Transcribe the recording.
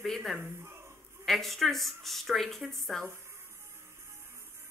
Be them extra Stray Kids style.